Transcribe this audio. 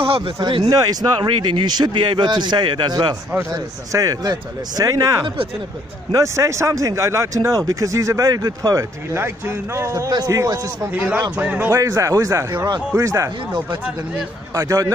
Have it. Read. No, it's not reading. You should be able to say it as well. Okay. Say it. Later, later. Say now. In a bit, in a bit. No, say something. I'd like to know because he's a very good poet. He like to know. The best poet is from Iran. He like to know. Where is that? Who is that? Iran. Who is that? You know better than me. I don't know.